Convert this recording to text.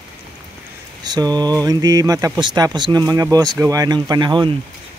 So hindi matapos-tapos ng mga boss gawa ng panahon.